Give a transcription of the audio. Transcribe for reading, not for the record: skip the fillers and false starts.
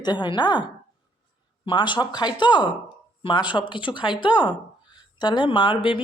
হয় না? মা সব খাই তো, মা সব কিছু খাই তো, তাহলে মার বেবি।